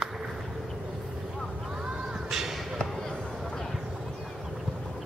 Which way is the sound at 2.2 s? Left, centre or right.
Centre.